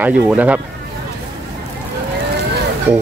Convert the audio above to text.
อยู่นะครับ โอ้